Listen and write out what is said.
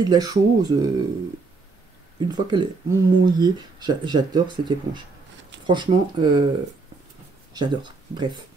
De la chose, une fois qu'elle est mouillée, j'adore cette éponge. Franchement, j'adore. Bref.